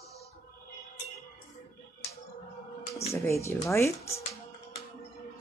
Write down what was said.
الزبادي ال light.